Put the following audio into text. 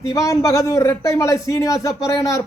Diwan Bahadur Rettaimalai Srinivasa Paraiyanar.